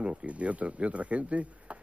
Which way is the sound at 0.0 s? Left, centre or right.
Right.